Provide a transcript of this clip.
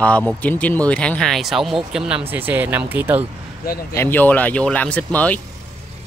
1990 tháng 2, 61.5 cc, 5 kg 4. Em vô là vô lam xích mới.